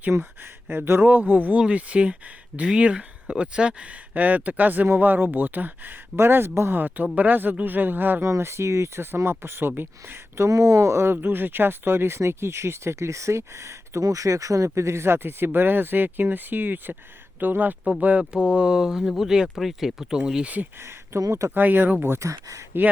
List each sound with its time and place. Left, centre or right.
0.7 s speech: right
1.0 s speech: right
1.5 s speech: right
4.1 s speech: right
6.1 s speech: right
6.7 s speech: right
8.2 s speech: right
9.0 s speech: right
10.4 s speech: right
11.1 s speech: right; by 20.5 s centre
20.8 s speech: right
21.5 s speech: right
22.2 s speech: right